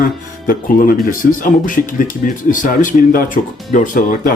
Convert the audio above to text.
da kullanabilirsiniz. Ama bu şekildeki bir servis benim daha çok görsel olarak daha